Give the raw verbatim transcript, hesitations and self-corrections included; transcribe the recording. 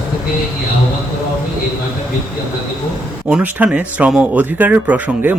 থেকে এই আহ্বান করা হবে, এই নয়টা বৃত্তি আমরা দিব। অনুষ্ঠানে শ্রম অধিকারের প্রসঙ্গে।